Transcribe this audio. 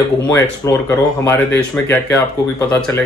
घूमो, एक्सप्लोर करो, हमारे देश में क्या क्या आपको भी पता चलेगा।